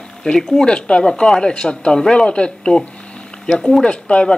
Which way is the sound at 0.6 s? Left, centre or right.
Left.